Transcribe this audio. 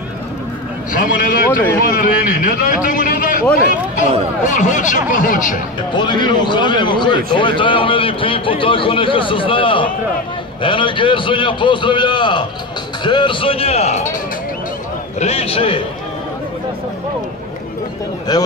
Samo ne dajte mu van areni, ne dajte mu, ne dajte. On hoće pa hoće. Podigni ruku da vidimo ko je. To je taj Omedi Pipo, tako neka se zna. Eno je Gerzonja pozdravlja. Gerzonja. Riči. Evo.